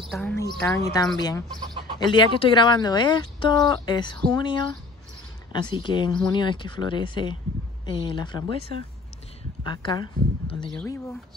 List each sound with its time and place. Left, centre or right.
0.1 s speech: centre
9.6 s speech: centre
10.7 s speech: centre